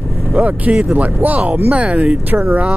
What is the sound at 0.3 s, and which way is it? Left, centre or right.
Speech, right.